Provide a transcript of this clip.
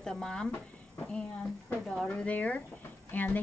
The mom and her daughter there, and they